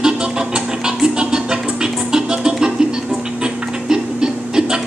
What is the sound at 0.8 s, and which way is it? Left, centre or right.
Music, right.